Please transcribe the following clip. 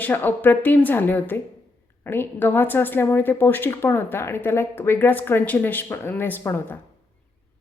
अप्रतिम झाले होते आणि गव्हाचं असल्यामुळे ते पौष्टिक पण होता आणि त्याला एक वेगळाच क्रंचीनेस पण होता.